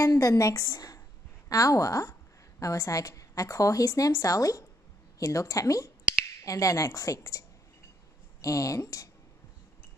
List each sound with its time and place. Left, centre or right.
0.0 s a woman's voice: left